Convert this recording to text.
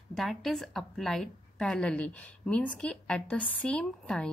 That is applied parallelly, means कि at the same time.